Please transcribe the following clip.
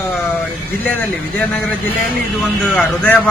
ಜಿಲ್ಲೆಯಲ್ಲಿ, ವಿಜಯನಗರ ಜಿಲ್ಲೆಯಲ್ಲಿ ಇದು ಒಂದು ಹೃದಯ.